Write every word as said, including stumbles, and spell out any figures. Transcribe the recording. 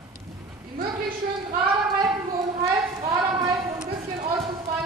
Die möglichst schön gerade halten, so im Hals gerade halten und ein bisschen äußeres Bein.